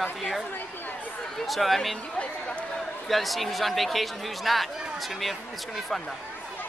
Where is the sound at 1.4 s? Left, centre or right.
Centre.